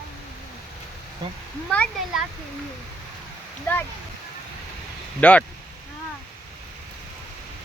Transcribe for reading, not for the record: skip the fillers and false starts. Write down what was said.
શું? મડ લાખી ડટ. ડટ. હા.